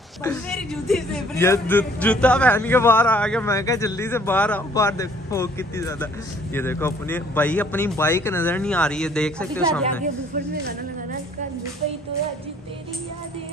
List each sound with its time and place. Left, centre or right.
0.2 s a man's voice: centre
10.0 s speech: right